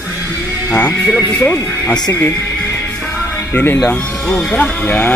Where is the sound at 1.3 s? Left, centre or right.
Left.